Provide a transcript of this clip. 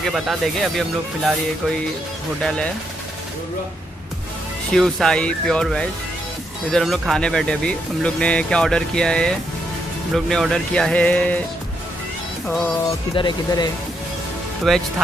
के बता देंगे। अभी हम लोग फ़िलहाल ये कोई होटल है शिव साई प्योर वेज, इधर हम लोग खाने बैठे। अभी हम लोग ने क्या ऑर्डर किया है, हम लोग ने ऑर्डर किया है किधर है वेज।